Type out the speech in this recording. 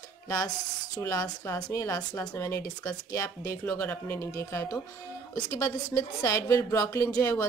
Last to last class में, last class में मैंने डिस्कस किया, आप देख लो अगर आपने नहीं देखा है तो। उसके बाद स्मिथ सैडवेल ब्रॉकलिन जो है।